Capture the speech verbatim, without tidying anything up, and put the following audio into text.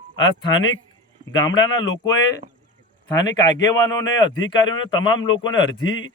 આ સ્થાનિક ગામડાના લોકોએ સ્થાનિક આગેવાનોને, અધિકારીઓને, તમામ લોકોને અરજી.